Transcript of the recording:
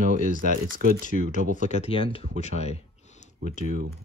Note is that it's good to double flick at the end, which I would do.